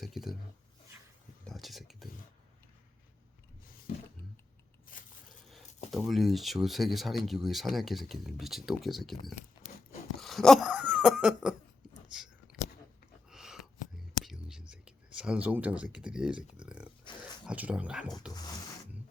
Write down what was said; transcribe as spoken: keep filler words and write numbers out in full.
새끼들, 나치 새끼들. 응? WHO 세계 살인기구의 사냥개 새끼들, 미친 똥개 새끼들. 비영신 새끼들, 산송장 새끼들이야 이 새끼들은. 할 줄 아는 거 아무것도 없네. 응?